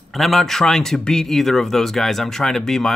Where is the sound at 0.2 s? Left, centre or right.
Centre.